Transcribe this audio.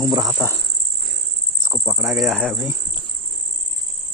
घूम रहा था, इसको पकड़ा गया है अभी।